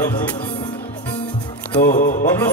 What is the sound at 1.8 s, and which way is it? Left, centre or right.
Music, left.